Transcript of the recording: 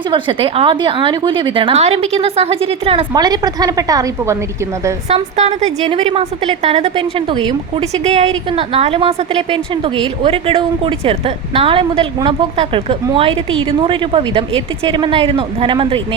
വർഷത്തെ ആദ്യ ആനുകൂല്യ വിതരണം ആരംഭിക്കുന്ന സാഹചര്യത്തിലാണ് വളരെ പ്രധാനപ്പെട്ട അറിയിപ്പ് വന്നിരിക്കുന്നത്. സംസ്ഥാനത്ത് ജനുവരി മാസത്തിലെ തനത് പെൻഷൻ തുകയും കുടിശ്ശികയായിരിക്കുന്ന 4 മാസത്തിലെ പെൻഷൻ തുകയിൽ ഒരു ഗഡുവും കൂടി ചേർത്ത് നാളെ മുതൽ ഗുണഭോക്താക്കൾക്ക് 3200 രൂപ വീതം എത്തിച്ചേരുമെന്നായിരുന്നു ധനമന്ത്രി.